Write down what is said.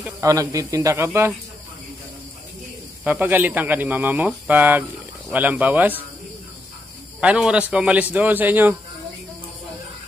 O, nagtitinda ka ba? Papagalitan ka ni mama mo pag walang bawas? Anong oras ka umalis doon sa inyo?